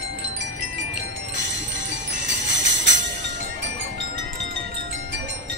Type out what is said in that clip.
(no speech)